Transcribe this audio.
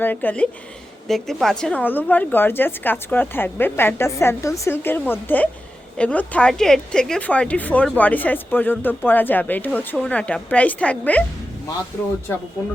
আনারকালি দেখতে পাচ্ছেন, all over gorgeous কাজ করা থাকবে। প্যান্টটা স্যান্টন সিল্কের মধ্যে। এগুলো 38 থেকে 44 বডি সাইজ পর্যন্ত পরা যাবে। এটা হচ্ছে ওনাটা। প্রাইস থাকবে মাত্র হচ্ছে আপু।